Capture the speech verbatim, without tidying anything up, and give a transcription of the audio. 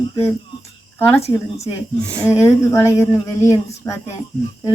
குலைச்சிக்கிட்டு இருந்துச்சு. எதுக்கு குலைக்கிறதுன்னு வெளியே இருந்துச்சு பார்த்தேன்.